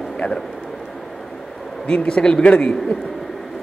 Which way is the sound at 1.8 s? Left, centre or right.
Centre.